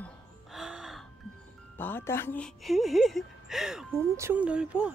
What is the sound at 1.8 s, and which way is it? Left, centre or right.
A woman's voice, centre.